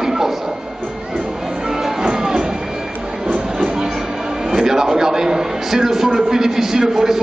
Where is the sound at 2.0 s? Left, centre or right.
Centre.